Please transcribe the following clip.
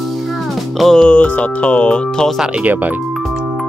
អឺសថថសត្វអីគេបើ?